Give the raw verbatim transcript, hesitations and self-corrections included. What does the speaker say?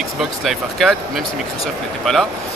Xbox Live Arcade, même si Microsoft n'était pas là.